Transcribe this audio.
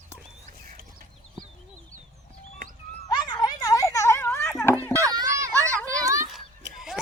નહીં નહીં નહીં.